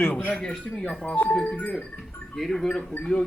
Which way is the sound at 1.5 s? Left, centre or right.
Left.